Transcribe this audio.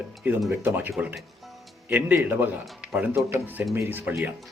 ഇതൊന്ന് വ്യക്തമാക്കിക്കൊള്ളട്ടെ. എന്റെ ഇടവക പഴന്തോട്ടം സെൻറ്റ് മേരീസ് പള്ളിയാണ്.